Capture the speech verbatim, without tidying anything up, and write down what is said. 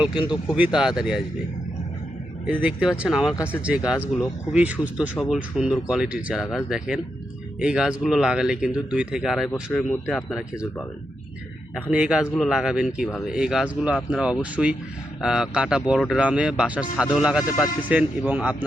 কিন্তু খুবই তাড়াতাড়ি আসবে। এই যে দেখতে পাচ্ছেন আমার কাছে যে গাছগুলো খুবই সুস্থ সবল সুন্দর কোয়ালিটির চারা গাছ। দেখেন এই গাছগুলো লাগালে কিন্তু দুই থেকে আড়াই বছরের মধ্যে আপনারা খেজুর পাবেন। এখন এই গাছগুলো লাগাবেন কিভাবে? এই গাছগুলো আপনারা অবশ্যই কাটা বড় ড্রামে বাসার ছাদেও লাগাতে পারতেছেন এবং আপনার।